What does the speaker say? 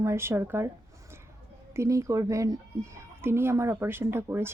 কুমার সরকার, তিনিই করবেন, তিনিই আমার অপারেশনটা করেছিলেন।